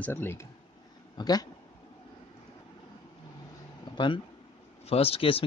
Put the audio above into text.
Answer लेकर। Okay, अपन first case में।